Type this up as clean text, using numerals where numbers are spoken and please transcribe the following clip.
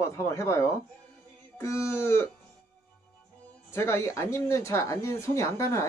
한번 해봐요. 제가 이 안 입는, 잘 안 입는, 손이 안 가는.